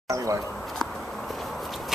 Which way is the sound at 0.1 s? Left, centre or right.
Right.